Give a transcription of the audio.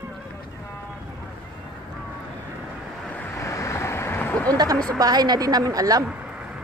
Pupunta kami sa bahay na di namin alam.